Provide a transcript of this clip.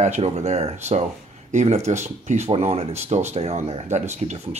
Attach it over there. So even if this piece wasn't on it, it'd still stay on there. That just keeps it from